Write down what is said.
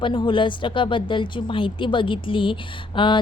आपण होलाष्टकाबद्दलची माहिती बघितली.